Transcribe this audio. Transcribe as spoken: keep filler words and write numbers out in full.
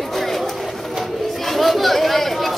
Well, look, I have a picture.